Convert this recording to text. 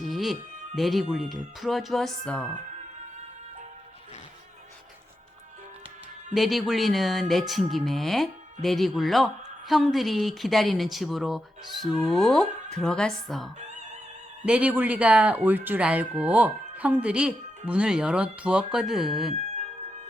내리굴리를 풀어주었어. 내리굴리는 내친 김에 내리굴러 형들이 기다리는 집으로 쑥 들어갔어. 내리굴리가 올 줄 알고 형들이 문을 열어두었거든.